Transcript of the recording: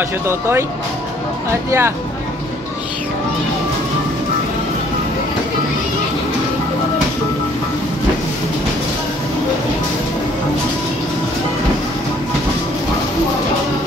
Totoy. Atia.